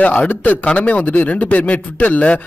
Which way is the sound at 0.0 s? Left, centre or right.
Left.